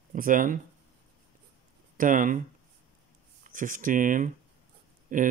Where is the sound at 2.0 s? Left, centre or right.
Right.